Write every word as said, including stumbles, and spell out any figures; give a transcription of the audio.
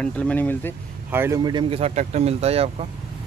Rental में नहीं मिलती, high low medium के साथ ट्रैक्टर मिलता है आपका।